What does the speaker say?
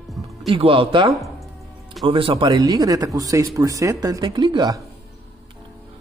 Igual, tá? Vamos ver se o aparelho liga, né? Tá com 6%, então ele tem que ligar.